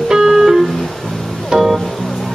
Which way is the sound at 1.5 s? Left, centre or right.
Right.